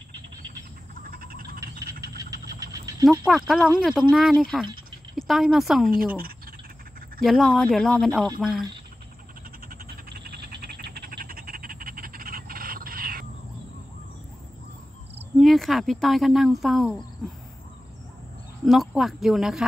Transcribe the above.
นกกวักก็ร้องอยู่ตรงหน้านี่ค่ะพี่ต้อยมาส่องอยู่ เดี๋ยวรอมันออกมา เนี่ยค่ะพี่ต้อยก็นั่งเฝ้า นกกวักอยู่นะคะ